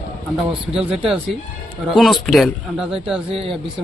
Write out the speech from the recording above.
আমরা হসপিটাল যেতে আছি। কোন হসপিটাল? আমরা যাইতে আছি।